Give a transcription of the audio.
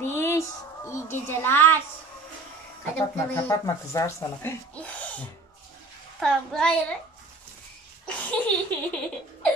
İyi geceler. Hadi bakalım. Kapatma, kapatma, kızar sana. Tamam, hayır.